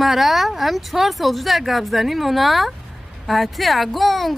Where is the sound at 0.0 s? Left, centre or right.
Centre.